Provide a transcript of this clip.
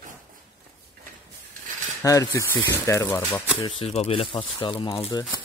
Hər cür çeşidləri var. Bax, görürsünüz, bax belə paçkalı maldır.